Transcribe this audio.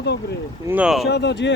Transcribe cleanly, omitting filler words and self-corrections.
Dobry. No. Siadać, jechać.